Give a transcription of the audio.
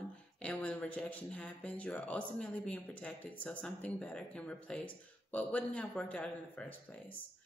And when rejection happens, you are ultimately being protected so something better can replace what wouldn't have worked out in the first place.